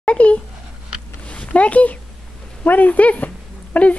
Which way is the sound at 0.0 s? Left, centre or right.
Left.